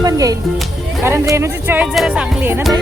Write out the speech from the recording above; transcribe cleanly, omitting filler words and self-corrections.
पण घेईल, कारण रेणूची चॉईस जरा चांगली आहे ना ताई?